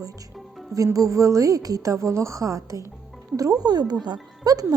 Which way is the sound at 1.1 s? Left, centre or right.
Right.